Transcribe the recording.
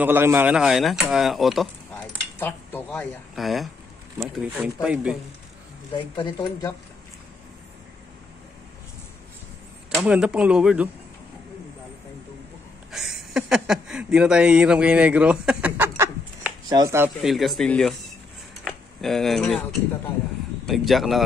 Ano kalaki makina, kaya na? Tsaka auto? Kahit truck to kaya. Kaya? May 3.5 eh. Daig pa nito ang jack. Tsaka maganda pang lower do. Di na tayo hiram kay Negro. Shout out Phil Castillo. Yan, Kita tayo. Nag-jack na.